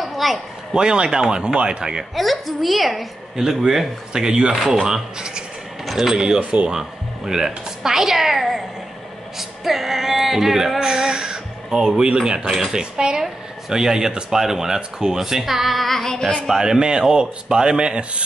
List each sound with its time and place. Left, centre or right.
0.0 s a sound: centre
0.7 s a man's voice: right
2.1 s a woman's voice: centre
3.3 s speech: centre
5.9 s speech: centre
6.1 s a man's voice: centre
9.4 s female singing: centre
12.7 s a man's voice: right; by 16.3 s centre
16.4 s a man's voice: centre